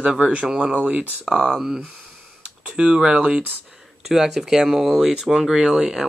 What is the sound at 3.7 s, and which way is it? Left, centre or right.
Speech, centre.